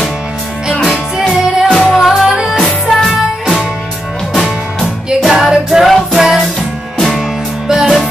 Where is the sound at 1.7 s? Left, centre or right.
Centre.